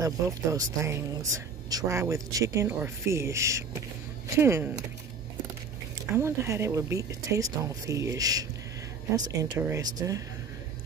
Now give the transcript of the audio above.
Both those things. Try with chicken or fish. I wonder how that would be taste on fish. That's interesting.